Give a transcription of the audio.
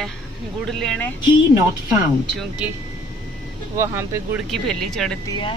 गुड़ लेने Key not found. क्योंकि वहाँ पे गुड़ की भेली चढ़ती है।